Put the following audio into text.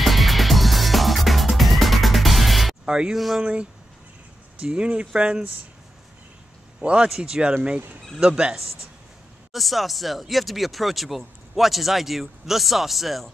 Are you lonely? Do you need friends? Well, I'll teach you how to make the best. The soft sell. You have to be approachable. Watch as I do the soft sell.